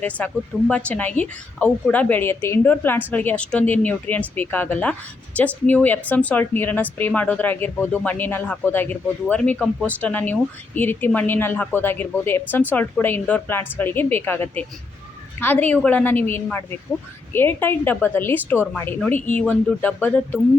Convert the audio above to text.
ಸಾಕು, ತುಂಬ ಚೆನ್ನಾಗಿ ಅವು ಕೂಡ ಬೆಳೆಯುತ್ತೆ. ಇಂಡೋರ್ ಪ್ಲಾಂಟ್ಸ್ಗಳಿಗೆ ಅಷ್ಟೊಂದೇನು ನ್ಯೂಟ್ರಿಯೆಂಟ್ಸ್ ಬೇಕಾಗಲ್ಲ. ಜಸ್ಟ್ ನೀವು ಎಪ್ಸಮ್ ಸಾಲ್ಟ್ ನೀರನ್ನು ಸ್ಪ್ರೇ ಮಾಡೋದ್ರಾಗಿರ್ಬೋದು, ಮಣ್ಣಿನಲ್ಲಿ ಹಾಕೋದಾಗಿರ್ಬೋದು, ವರ್ಮಿ ಕಂಪೋಸ್ಟನ್ನು ನೀವು ಈ ರೀತಿ ಮಣ್ಣಿನಲ್ಲಿ ಹಾಕೋದಾಗಿರ್ಬೋದು, ಎಪ್ಸಮ್ ಸಾಲ್ಟ್ ಕೂಡ ಇಂಡೋರ್ ಪ್ಲಾಂಟ್ಸ್ಗಳಿಗೆ ಬೇಕಾಗತ್ತೆ. ಆದರೆ ಇವುಗಳನ್ನು ನೀವು ಏನು ಮಾಡಬೇಕು, ಏರ್ ಟೈಟ್ ಡಬ್ಬದಲ್ಲಿ ಸ್ಟೋರ್ ಮಾಡಿ. ನೋಡಿ, ಈ ಒಂದು ಡಬ್ಬದ ತುಂಬ.